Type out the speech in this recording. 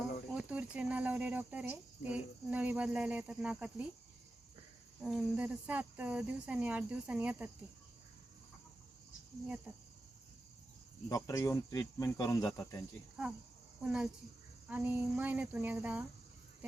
ओतूरचे Nalawade doctor आहे, ते नळी बदलायला येतात नाकातली. दर 7 दिवसांनी 8 दिवसांनी येतात, ते येतात. डॉक्टर येऊन ट्रीटमेंट करून जातात त्यांची? हां, कुणालची. आणि महिन्यातून एकदा.